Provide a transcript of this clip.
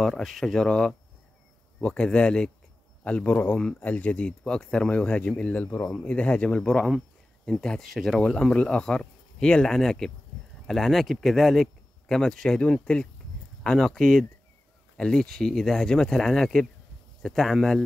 الشجرة وكذلك البرعم الجديد، وأكثر ما يهاجم إلا البرعم. إذا هاجم البرعم انتهت الشجرة. والأمر الآخر هي العناكب. العناكب كذلك كما تشاهدون تلك عناقيد الليتشي، إذا هاجمتها العناكب ستعمل.